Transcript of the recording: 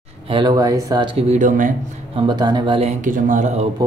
Hello guys, आज की video में हम बताने वाले हैं कि जो हमारा ओप्पो।